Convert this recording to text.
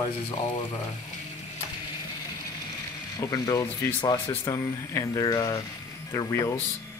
Utilizes all of OpenBuilds V-slot system and their wheels.